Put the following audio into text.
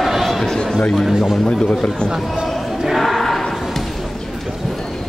Là, normalement, il ne devrait pas le compter.